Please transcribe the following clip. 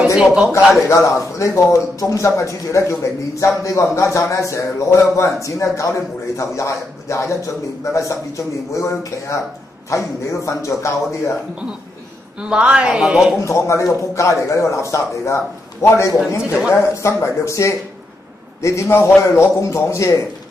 幾個仆街嚟㗎嗱，呢個中心嘅主席咧叫明連珍，呢個冚家鏟咧成日攞香港人錢咧搞啲無厘頭21進聯唔係12進聯會嗰啲劇啊，睇完你都瞓着覺嗰啲啊，唔係係咪攞公帑㗎？呢個仆街嚟㗎，呢個垃圾嚟㗎。我話你黃英琦咧，身為律師，你點樣可以攞公帑先？